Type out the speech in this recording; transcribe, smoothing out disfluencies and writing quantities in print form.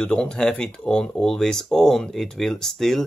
You don't have it on always on, it will still